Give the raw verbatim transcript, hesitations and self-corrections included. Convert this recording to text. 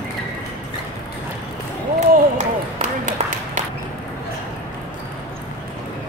Oh, very good.